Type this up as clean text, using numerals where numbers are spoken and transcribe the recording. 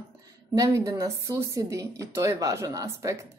Ne vide nas susjedi i to je važan aspekt.